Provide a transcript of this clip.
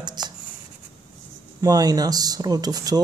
Minus root of 2.